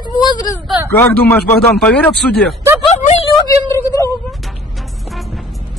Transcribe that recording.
Возраста. Как думаешь, Богдан, поверят в суде? Да пап, мы любим друг друга.